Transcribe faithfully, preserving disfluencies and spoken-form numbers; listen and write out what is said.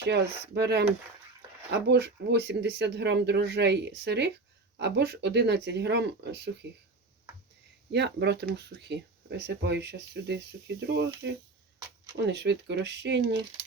Зараз беремо або ж вісімдесят грам дрожжей сирих, або ж одинадцять грам сухих. Я братиму сухі. Висипаю зараз сюди сухі дрожжі. Вони швидко розчинні.